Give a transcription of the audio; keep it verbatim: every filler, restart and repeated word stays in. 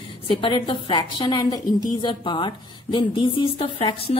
Separate the fraction and the integer part, then this is the fractional.